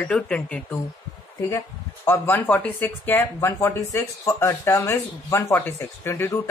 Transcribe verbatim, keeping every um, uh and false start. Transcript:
To twenty two, ठीक है। और one forty six क्या है, one forty six term is one forty six, twenty two.